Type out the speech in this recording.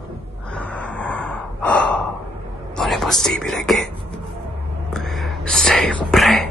Oh, non è possibile che sempre.